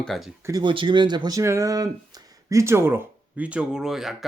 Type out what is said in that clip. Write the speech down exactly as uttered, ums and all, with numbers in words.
까지. 그리고 지금 현재 보시면은 위쪽으로 위쪽으로 약간.